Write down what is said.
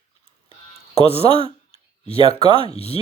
Коза, яка